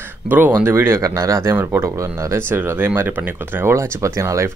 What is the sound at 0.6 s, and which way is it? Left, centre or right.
Speech, right.